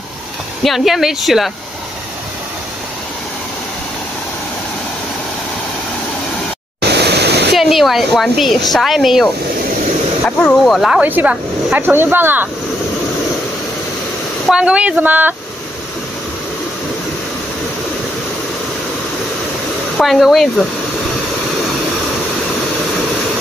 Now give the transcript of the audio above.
2天没取了。鉴定完毕，啥也没有，还不如我拿回去吧，还重新放啊？换个位置吗？换个位置。